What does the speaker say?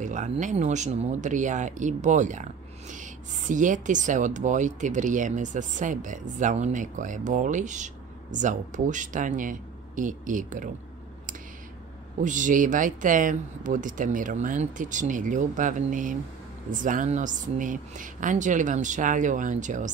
Ne nužno mudrija i bolja. Sjeti se odvojiti vrijeme za sebe, za one koje voliš, za opuštanje i igru. Uživajte, budite mi romantični, ljubavni, zanosni. Anđeli vam šalju anđeo.